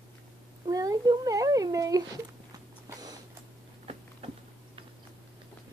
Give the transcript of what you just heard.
Will you marry me?